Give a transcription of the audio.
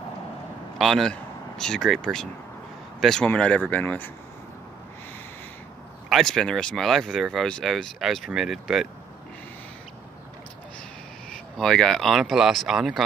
Anna, she's a great person. Best woman I'd ever been with. I'd spend the rest of my life with her if I was permitted, but all I got, Anna Palacio, Anna.